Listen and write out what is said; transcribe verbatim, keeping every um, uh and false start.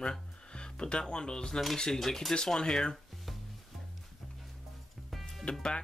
But that one does. Let me see. Like this one here. The back.